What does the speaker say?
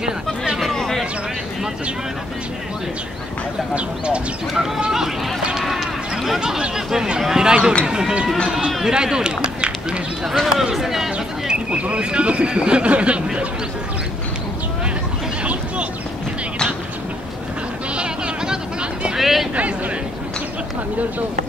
れなくて詰まっちゃった。狙い通り狙い通りディフェンスじゃない。一本取られそうだったけど。まあミドルと。